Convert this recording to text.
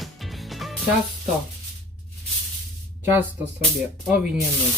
Ciasto sobie owiniemy.